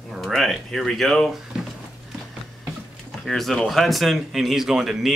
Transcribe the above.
All right, here we go. Here's little Hudson, and he's going to